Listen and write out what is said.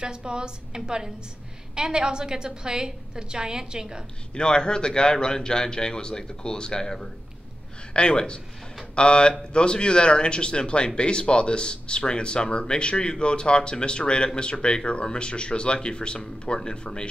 Stress balls, and buttons. And they also get to play the giant Jenga. You know, I heard the guy running Giant Jenga was like the coolest guy ever. Anyways, those of you that are interested in playing baseball this spring and summer, make sure you go talk to Mr. Radek, Mr. Baker, or Mr. Strzelecki for some important information.